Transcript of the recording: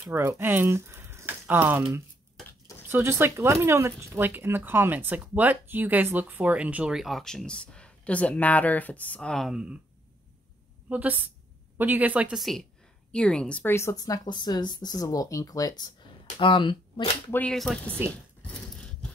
Throw in. So just like, let me know in the comments, like what do you guys look for in jewelry auctions? Does it matter if it's, well, just what do you guys like to see? Earrings, bracelets, necklaces. This is a little anklet. Like, what do you guys like to see?